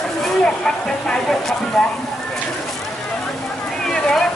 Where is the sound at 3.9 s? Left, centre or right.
Centre.